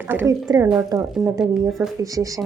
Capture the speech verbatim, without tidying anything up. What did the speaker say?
അപ്പോൾ ഇത്രയേ ഉള്ളൂ കേട്ടോ ഇന്നത്തെ V F F വിശേഷങ്ങൾ.